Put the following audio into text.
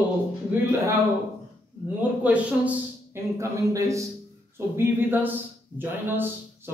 We will have more questions in coming days. So be with us, join us.